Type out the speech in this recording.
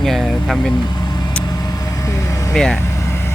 ไงทำเป็น เนี่ย